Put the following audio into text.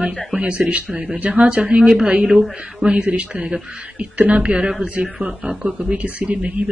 वहीं से रिश्ता आएगा, जहां चाहेंगे भाई लोग वहीं से रिश्ता आएगा। इतना प्यारा वजीफा आपको कभी किसी ने नहीं।